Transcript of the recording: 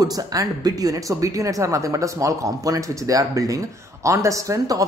And bit units. So bit units are nothing but the small components which they are building on the strength of